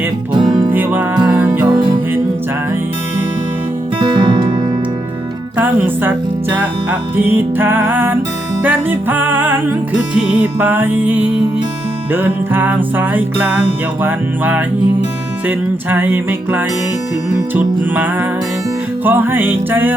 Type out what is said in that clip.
พพรหมเทวาย่อมเห็นใจ ตั้งสัจจะอธิษฐานแดนนิพพานคือที่ไป เดินทางสายกลางอย่าหวั่นไหว เส้นชัยไม่ไกลถึงจุดหมาย ขอให้ใจ